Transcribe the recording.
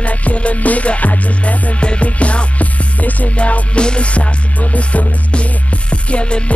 I kill a nigga, I just laugh and they be gone. Dishing out many shots, bullets through the skin. Killing.